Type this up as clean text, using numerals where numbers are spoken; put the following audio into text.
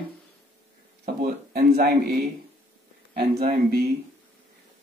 Suppose enzyme A, enzyme B,